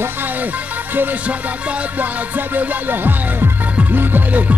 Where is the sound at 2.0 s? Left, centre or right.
Right.